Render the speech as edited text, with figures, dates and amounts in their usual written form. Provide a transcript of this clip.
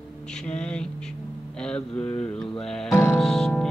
Change everlasting.